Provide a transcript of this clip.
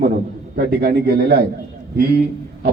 म्हणून त्या ठिकाणी गेलेले आहेत. ही.